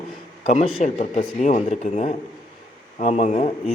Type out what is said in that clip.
Commercial பர்பஸ்லேயும் வந்திருக்குங்க. ஆமாங்க.